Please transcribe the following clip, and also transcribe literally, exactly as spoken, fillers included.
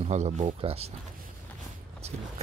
Haza bóklásznak. Cilok.